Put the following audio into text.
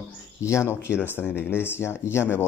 ya no quiero estar en la iglesia, ya me voy.